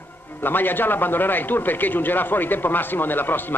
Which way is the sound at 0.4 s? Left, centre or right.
Left.